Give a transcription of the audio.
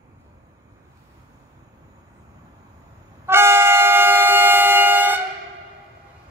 (no speech)